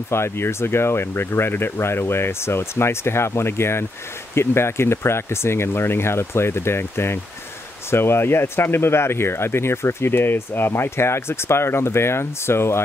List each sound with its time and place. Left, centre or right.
0.1 s speech: left